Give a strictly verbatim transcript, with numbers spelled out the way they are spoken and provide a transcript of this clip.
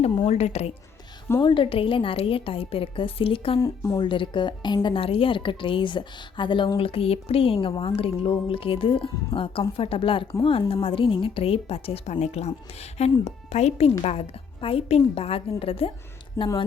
Mould tray mould ட்ரேயில் நிறைய type இருக்குது. சிலிக்கான் மோல்டு இருக்குது அண்ட் நிறையா இருக்குது ட்ரேஸ். அதில் உங்களுக்கு எப்படி நீங்கள் வாங்குறீங்களோ, உங்களுக்கு எது கம்ஃபர்டபுளாக இருக்குமோ அந்த மாதிரி நீங்கள் ட்ரே பர்ச்சேஸ் பண்ணிக்கலாம். And piping back, piping பேக்குன்றது நம்ம வந்து.